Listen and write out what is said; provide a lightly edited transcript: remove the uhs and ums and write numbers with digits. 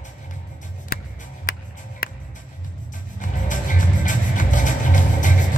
(no speech)